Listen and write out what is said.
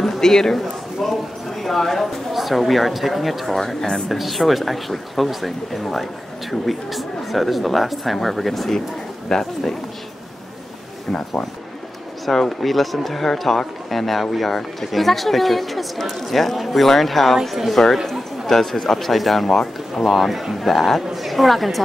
Theater. So we are taking a tour, and this show is actually closing in like 2 weeks. So this is the last time we're ever going to see that stage in that form. So we listened to her talk, and now we are taking It was actually really pictures. interesting. Yeah, we learned how Bert does his upside down walk along that. We're not going to tell.